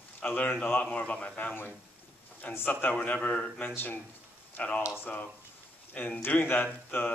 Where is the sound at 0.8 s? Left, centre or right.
Left.